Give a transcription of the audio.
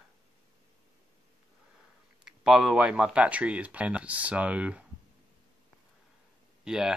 By the way, my battery is playing up, so yeah.